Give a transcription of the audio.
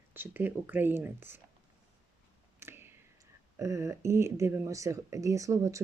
Чи ти українець? І дивимося, дієслово.